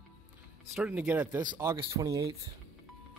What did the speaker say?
Starting to get at this, August 28th.